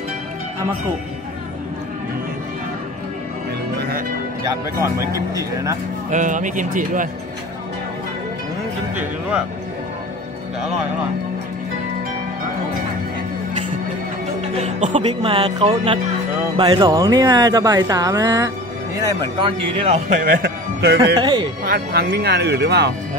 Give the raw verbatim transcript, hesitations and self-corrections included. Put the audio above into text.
อามากุ ไม่รู้นะฮะยัดไปก่อนเหมือนกิมจิเลยนะ เออมีกิมจิด้วย อืมกิมจิจริงด้วย แต่อร่อยอร่อย โอ้บิ๊กมาเขานัด บ่ายสองนี่มาจะบ่ายสามนะฮะ นี่อะไรเหมือนก้อนชีสที่เราเคยไปเคยไปพลาดพังที่งานอื่นหรือเปล่า